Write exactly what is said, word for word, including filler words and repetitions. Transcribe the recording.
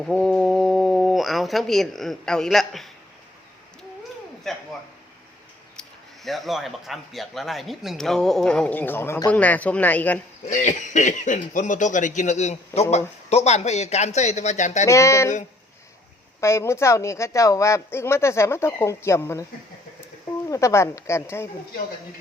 โหเอาทั้งพี่เอาอีกละ แซ่บนัวเดี๋ยวรอให้บักขามเปียกละลายนิดนึงพี่น้อง โอ้โอ้โอ้ แล้วเราไปกินเขาวน้ำ เอาเบิ่งหน้าสมหน้าอีกก่อน ฝนบ่ตกก็ได้กินละอึงตกบ้านตกบ้านพระเอกการใส่แต่ว่าจานตายได้กินแตะอึง ไปมื้อเช้านี่เขาเจ้าว่าอึ้งมาแต่ไสมาแต่คงเกี่ยมมันนะโอ้ยมาแต่บ้านการใช้พุ่น เกี่ยวกัน